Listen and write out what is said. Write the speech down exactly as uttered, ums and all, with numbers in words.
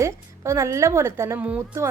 അപ്പോൾ നല്ലപോലെ തന്നെ മൂത്ത്.